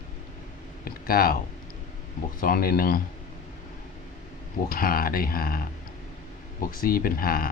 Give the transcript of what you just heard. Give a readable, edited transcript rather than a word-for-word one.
เป็น9บวก2ได้1บวก5ได้5บวก4เป็น5